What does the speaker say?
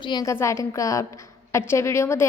Priyanka's art and craft. आजच्या व्हिडिओमध्ये.